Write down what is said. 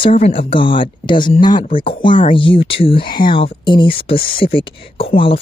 Servant of God does not require you to have any specific qualifications.